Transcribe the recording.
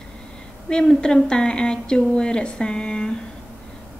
វាមិនត្រឹមតែអាចជួយរក្សា